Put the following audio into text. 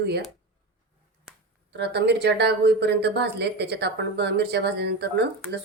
घेऊया. तर आता मिरच्या डाग होईपर्यंत भाजलेत. त्याच्यात आपण मिरच्या भाजल्यानंतर लसूण.